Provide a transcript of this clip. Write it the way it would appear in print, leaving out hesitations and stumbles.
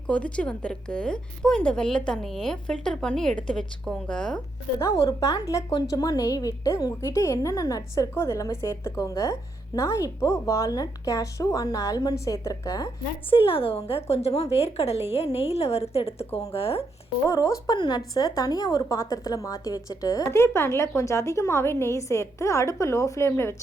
கொதிச்சு வந்திருக்கு. இப்போ இந்த வெள்ளை தண்ணியை ஃபில்டர் பண்ணி எடுத்து வச்சுக்கோங்க. அடுத்ததான் ஒரு பேனில் கொஞ்சமாக நெய் விட்டு உங்ககிட்ட என்னென்ன நட்ஸ் இருக்கோ அது எல்லாமே சேர்த்துக்கோங்க. நான் இப்போது walnut, cashew and almond சேர்த்துருக்கேன். நட்ஸ் இல்லாதவங்க கொஞ்சமாக வேர்க்கடலையை நெய்யில் வறுத்து எடுத்துக்கோங்க. இப்போ ரோஸ்ட் பண்ண நட்ஸை தனியாக ஒரு பாத்திரத்தில் மாற்றி வச்சுட்டு அதே பேனில் கொஞ்சம் அதிகமாகவே நெய் சேர்த்து அடுப்பு லோ ஃப்ளேமில் வச்சு.